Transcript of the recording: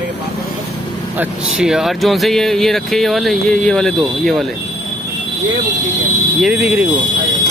अच्छी है। और जो से ये रखे, ये वाले, ये वाले दो, ये वाले, ये भी बिक्री को।